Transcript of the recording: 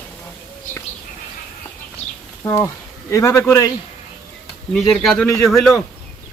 তো এইভাবে করেই নিজের কাজও নিজে হইল।